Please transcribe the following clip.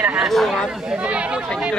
นะฮะ